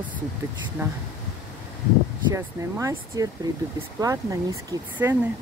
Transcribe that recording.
Суточно. Частный мастер, приду бесплатно, низкие цены.